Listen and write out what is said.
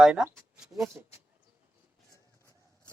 হয় না, ঠিক আছে।